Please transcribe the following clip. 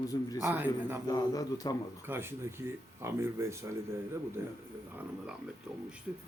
Birisi Aynen, kırıldı. Daha da tutamadık. Karşıdaki Amir Bey Salih Bey de bu da hanımı rahmetli olmuştu.